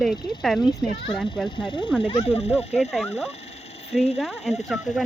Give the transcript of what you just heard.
డేకి టర్నింగ్స్ నేర్చుకోవడానికి వెళ్తున్నారు. మన దగ్గర చూడండి, ఒకే టైంలో ఫ్రీగా ఎంత చక్కగా.